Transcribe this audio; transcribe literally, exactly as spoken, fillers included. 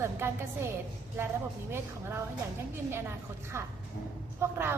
ริมการเกษตร และระบบนิเวศของเราอย่างยั่งยืนในอนาคตค่ะ พวกเรา